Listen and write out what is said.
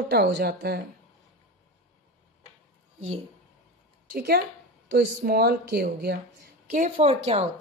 छोटा हो जाता है ये, ठीक है। तो स्मॉल के हो गया। के फॉर क्या होता?